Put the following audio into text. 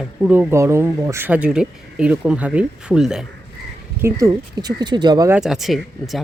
পুরো গরম বর্ষা জুড়ে এইরকমভাবেই ফুল দেয়। কিন্তু কিছু কিছু জবা গাছ আছে যা।